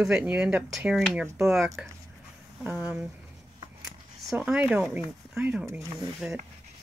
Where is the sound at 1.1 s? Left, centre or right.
Centre.